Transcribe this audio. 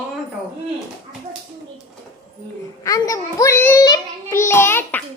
అంత బుల్లి ప్లేట్.